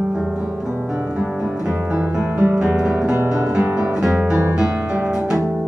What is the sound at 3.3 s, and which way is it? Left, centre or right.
Music, centre.